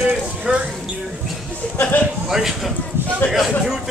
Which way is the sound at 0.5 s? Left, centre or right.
Right.